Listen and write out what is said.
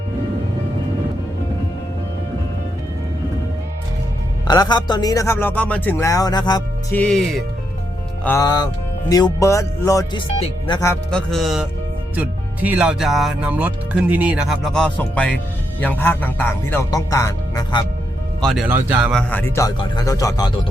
เอาละครับตอนนี้นะครับเราก็มาถึงแล้วนะครับที่ New Bird Logistics นะครับก็คือจุดที่เราจะนำรถขึ้นที่นี่นะครับ แล้วก็ส่งไปยังภาคต่างๆ ที่เราต้องการนะครับ ก็เดี๋ยวเราจะมาหาที่จอดก่อนครับต้องจอดต่อตัวตรง